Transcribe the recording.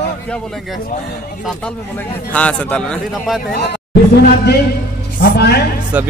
क्या बोलेंगे? संताल में बोलेंगे? हाँ, संताल में। विश्वनाथ जी आप आए। सभी।